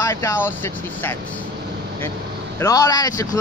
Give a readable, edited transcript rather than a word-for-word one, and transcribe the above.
$5.60. And all that is included.